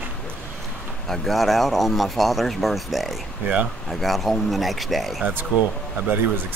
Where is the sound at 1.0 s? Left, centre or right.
Centre.